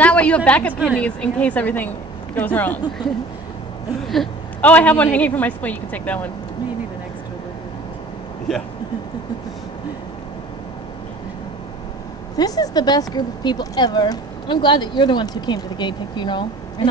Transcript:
That way you have backup kidneys in case everything goes wrong. Oh, I have one hanging from my spleen. You can take that one. You need an extra liver. Yeah. This is the best group of people ever. I'm glad that you're the ones who came to the guinea pig funeral.